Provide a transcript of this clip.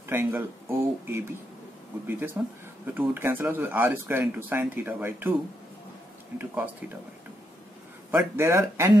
Triangle OAB would be this one. So 2 would cancel out, so r square into sine theta by 2 into cos theta by 2. But there are n